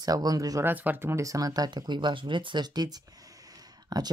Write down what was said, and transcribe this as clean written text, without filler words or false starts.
Sau vă îngrijorați foarte mult de sănătatea cuiva și vreți să știți acea